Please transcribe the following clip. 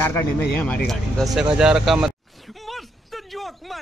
का डैमेज है हमारी गाड़ी। 10 एक हजार का। मस्त जोक।